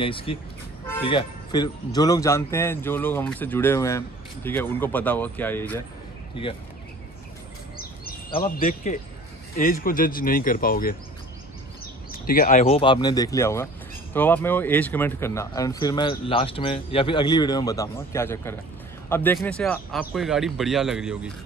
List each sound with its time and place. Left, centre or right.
0.0 s speech: centre
7.7 s a sound: left
8.3 s speech: centre